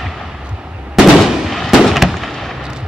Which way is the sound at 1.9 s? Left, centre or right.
Centre.